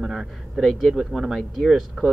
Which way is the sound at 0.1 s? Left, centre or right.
Centre.